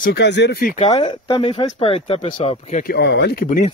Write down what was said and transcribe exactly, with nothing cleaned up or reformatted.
Se o caseiro ficar, também faz parte, tá, pessoal? Porque aqui, ó, olha que bonito.